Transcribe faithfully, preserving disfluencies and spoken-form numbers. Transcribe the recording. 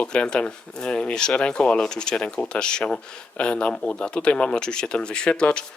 Okrętem niż ręką, ale oczywiście ręką też się nam uda. Tutaj mamy oczywiście ten wyświetlacz.